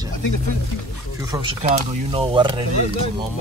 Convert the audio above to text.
If you're from Chicago, you know what it is.